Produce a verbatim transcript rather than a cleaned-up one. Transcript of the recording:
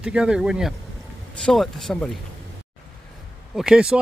Together when you sell it to somebody. Okay, so.